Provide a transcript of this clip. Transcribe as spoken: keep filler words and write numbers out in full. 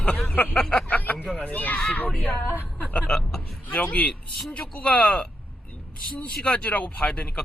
동경 안에서는 시골이야. 여기 신주쿠가 신시가지라고 봐야 되니까.